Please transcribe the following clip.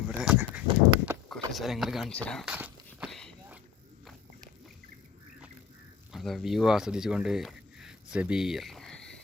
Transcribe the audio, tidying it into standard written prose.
ഇവിടെ കുറച്ച് സ്ഥലങ്ങൾ കാണിച്ചു തരാം. അത് വ്യൂ ആസ്വദിച്ചുകൊണ്ട് സബീർ.